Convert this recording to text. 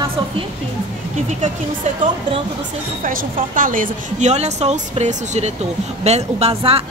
Na Sofia Kids, que fica aqui no setor branco do Centro Fashion Fortaleza. E olha só os preços, diretor. O bazar